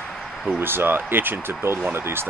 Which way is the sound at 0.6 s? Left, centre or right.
Right.